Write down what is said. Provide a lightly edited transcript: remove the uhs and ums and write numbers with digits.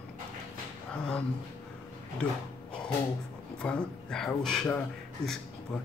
Aan de hoofd van Yahushua is.